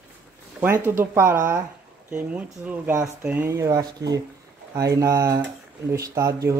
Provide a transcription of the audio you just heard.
Coentro do Pará, que em muitos lugares tem, eu acho que aí no estado de